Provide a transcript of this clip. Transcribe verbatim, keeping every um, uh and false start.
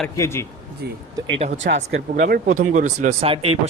KG. জি। তো এটা হচ্ছে আজকের প্রোগ্রামের প্রথম গরু ছিল। সাইড এই পাশে।